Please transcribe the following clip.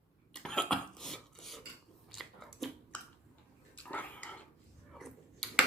(no speech)